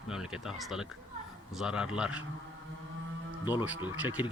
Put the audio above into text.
Memlekete hastalık, zararlar doluştu. Çekirge.